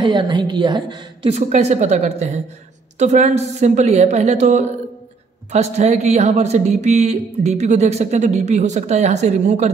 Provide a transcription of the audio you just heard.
या नहीं किया है। तो इसको कैसे पता करते हैं? तो फ्रेंड्स सिंपल ही है। पहले तो फर्स्ट है कि यहाँ पर से डीपी को देख सकते हैं, तो डीपी हो सकता है यहाँ से रिमूव कर।